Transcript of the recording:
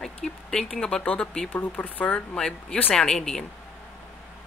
I keep thinking about all the people who preferred my... You sound Indian.